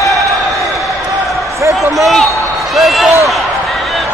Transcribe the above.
Circle, mate. Circle.